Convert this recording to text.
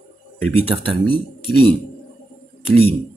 Repeat after me: clean, clean.